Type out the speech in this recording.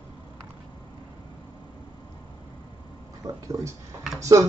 Achilles. So